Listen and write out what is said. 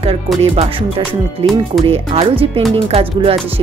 করে বাসন টাসন ক্লিন করে আরও যে পেন্ডিং কাজগুলো আছে।